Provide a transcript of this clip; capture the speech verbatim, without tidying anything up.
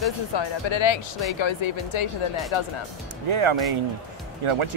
Business owner, but it actually goes even deeper than that, doesn't it? Yeah, I mean, you know, once you